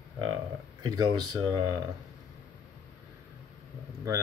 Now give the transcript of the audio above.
It goes right.